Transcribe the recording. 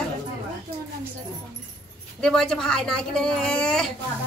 দে বলছে ভাই নাই কিনে।